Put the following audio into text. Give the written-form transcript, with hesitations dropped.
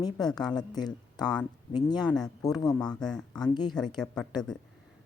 சமீப காலத்தில் தான் விஞ்ஞான பூர்வமாக அங்கீகரிக்கப்பட்டது.